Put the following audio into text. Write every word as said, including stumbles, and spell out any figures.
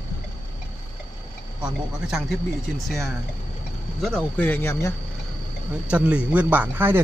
Toàn bộ các cái trang thiết bị trên xe rất là ok anh em nhé. Đấy, trần lỉ nguyên bản, hai đèn.